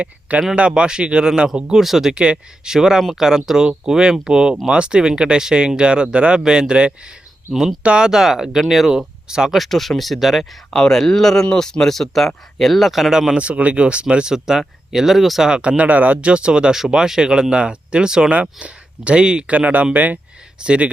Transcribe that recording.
ಕನ್ನಡ ಭಾಷಿಗರನ್ನು ಒಗ್ಗೂಡಿಸೋದಕ್ಕೆ ಶಿವರಾಮ ಕಾರಂತರು, Kuvempu, Masti Venkatesha Iyengar, Da Ra Bendre ಮುಂತಾದ ಗಣ್ಯರು ಸಾಕಷ್ಟು ಶ್ರಮಿಸಿದ್ದಾರೆ. ಅವರೆಲ್ಲರನ್ನೂ ಸ್ಮರಿಸುತ್ತಾ, ಎಲ್ಲ ಕನ್ನಡ ಮನಸ್ಸುಗಳಿಗೂ ಸ್ಮರಿಸುತ್ತಾ, ಎಲ್ಲರಿಗೂ ಸಹ ಕನ್ನಡ ರಾಜ್ಯೋತ್ಸವದ ಶುಭಾಶಯಗಳನ್ನು ತಿಳಿಸೋಣ. ಜೈ ಕನ್ನಡಾಂಬೆ. ಸಿರಿ.